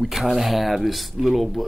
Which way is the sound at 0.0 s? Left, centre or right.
Centre.